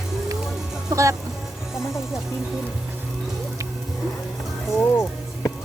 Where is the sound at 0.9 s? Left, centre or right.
Right.